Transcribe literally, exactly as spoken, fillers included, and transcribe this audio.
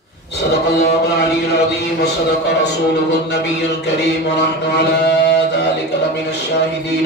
صدق الله العلي العظيم وصدق رسوله النبي الكريم ونحن على ذلك لمن الشاهدين.